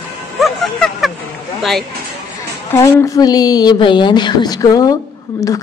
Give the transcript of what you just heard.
Bye. Thankfully ये भैया ने मुझको।